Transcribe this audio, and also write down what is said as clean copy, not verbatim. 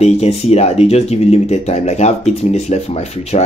Then you can see that they just give you limited time. Like I have 8 minutes left for my free trial.